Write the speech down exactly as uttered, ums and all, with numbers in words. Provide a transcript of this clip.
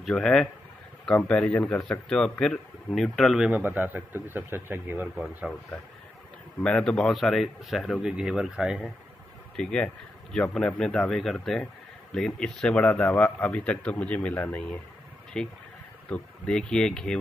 जो है कंपैरिजन कर सकते हो और फिर न्यूट्रल वे में बता सकते हो कि सबसे अच्छा घेवर कौन सा होता है। मैंने तो बहुत सारे शहरों के घेवर खाए हैं, ठीक है, जो अपने अपने दावे करते हैं, लेकिन इससे बड़ा दावा अभी तक तो मुझे मिला नहीं है। ठीक, तो देखिए घेवर।